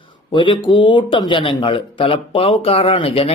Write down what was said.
ഒരു കൂട്ടം ജനങ്ങൾ, തലപ്പാവുകാരാണ്.